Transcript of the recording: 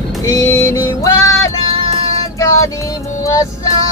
Iniwanan ka ni mo.